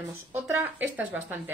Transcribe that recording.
Tenemos otra, esta es bastante